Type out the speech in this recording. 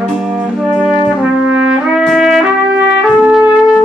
(no speech)